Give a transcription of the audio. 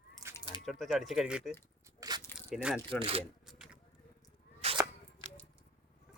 നനച്ചെടുത്ത് വെച്ചാൽ അടിച്ച് കഴുകിയിട്ട് പിന്നെ നനച്ചിട്ട് വേണം ചെയ്യാൻ.